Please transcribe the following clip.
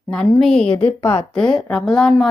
நன்மையை எதிர்பார்த்து ரமலான்.